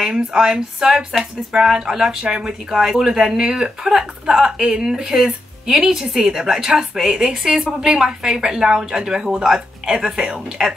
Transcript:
I'm so obsessed with this brand. I love sharing with you guys all of their new products that are in because you need to see them. Like, trust me, this is probably my favourite lounge underwear haul that I've ever filmed, ever.